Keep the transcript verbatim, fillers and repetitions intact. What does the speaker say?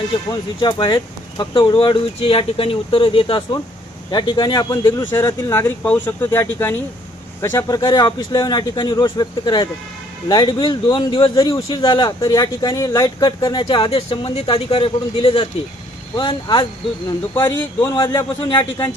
त्यांचे phone switch off आहेत. फक्त उडवाउडवीची या ठिकाणी उत्तरं देत असून या ठिकाणी आपण देगलूर शहरातील नागरिक पाहू शकतो, त्या ठिकाणी कशा प्रकारे ऑफिसला येऊन या ठिकाणी रोष व्यक्त करत आहेत. लाईट बिल दोन दिवस जरी उशीर झाला तर या ठिकाणी लाईट कट करण्याचे आदेश संबंधित अधिकाऱ्याकडून दिले जाते, पण आज दु- दुपारी दोन वाजल्यापासून या ठिकाणचे.